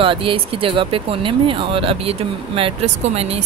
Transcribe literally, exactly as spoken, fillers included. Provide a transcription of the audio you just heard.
दिया इसकी जगह पे कोने में। और अब ये जो मैट्रेस को मैंने।